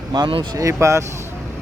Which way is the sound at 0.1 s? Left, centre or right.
Right.